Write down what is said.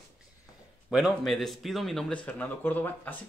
Bueno, me despido, mi nombre es Fernando Córdoba. Así